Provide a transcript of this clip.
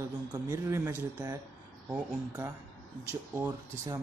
तो उनका mirror image रहता है वो उनका जो, और जैसे हम।